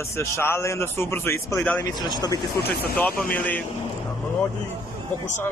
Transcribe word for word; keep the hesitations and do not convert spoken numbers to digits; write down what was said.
Se šale i onda su ubrzo ispali. Da li misliš da će to biti slučaj sa tobom ili... A mnogi pokušavaju.